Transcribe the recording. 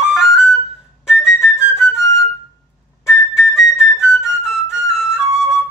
(no speech)